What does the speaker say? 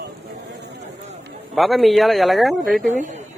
బాబాయ్ మీ ఎలాగా రేటు ఇవి?